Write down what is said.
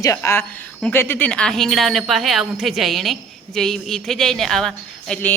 જો આ હું કહેતી હતી ને, આ હિંગડાને પાસે આવું થઈ જાય એને, જો એ થઈ જાય ને આવા એટલે.